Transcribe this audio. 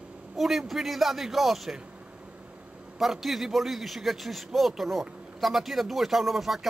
Un'infinità di cose. Partiti politici che ci sfottono. Stamattina due stavano per fare.